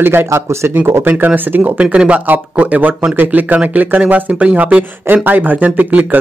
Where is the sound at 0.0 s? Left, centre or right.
Right.